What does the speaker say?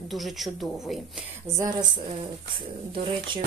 Дуже чудовий. Зараз, до речі,